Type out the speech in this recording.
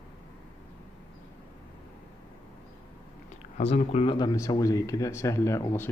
أظن كلنا نقدر نسوي زي كده، سهلة وبسيطة.